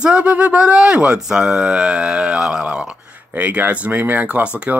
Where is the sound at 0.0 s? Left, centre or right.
Centre.